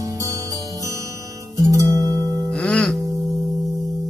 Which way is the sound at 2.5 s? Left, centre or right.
Centre.